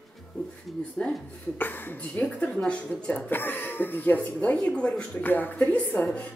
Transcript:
Не знаю, директор нашего театра. Я всегда ей говорю, что я актриса.